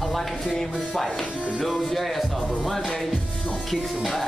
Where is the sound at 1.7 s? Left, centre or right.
Centre.